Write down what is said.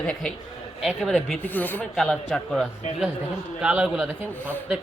দেখাই, একেবারে ব্যতিক্রম রকমের কালার চার্ট করা আছে, ঠিক আছে? দেখেন কালারগুলো দেখেন, প্রত্যেক।